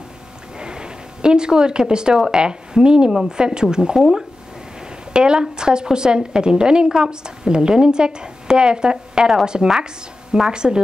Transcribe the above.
Indskuddet kan bestå af minimum 5.000 kroner eller 60% af din lønindkomst eller lønindtægt. Derefter er der også et max. Maxet lyder